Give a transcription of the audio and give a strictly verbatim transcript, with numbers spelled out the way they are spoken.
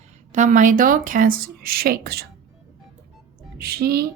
다음 my dog has shake죠. She.